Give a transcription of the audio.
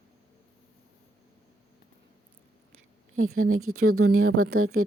এখানে কিছু ধনিয়া পাতা।